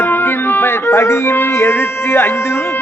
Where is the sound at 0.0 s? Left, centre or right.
Left.